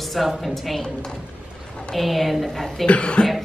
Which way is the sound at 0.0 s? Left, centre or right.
Centre.